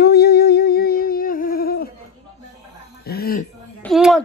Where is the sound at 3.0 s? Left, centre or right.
Left.